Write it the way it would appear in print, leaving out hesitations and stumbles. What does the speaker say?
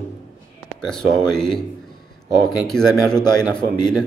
Pessoal aí. Ó, quem quiser me ajudar aí na família.